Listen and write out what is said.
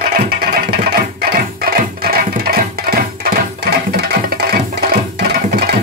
(no speech)